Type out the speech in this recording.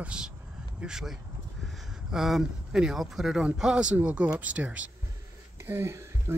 Usually. Anyhow, I'll put it on pause and we'll go upstairs. Okay, going.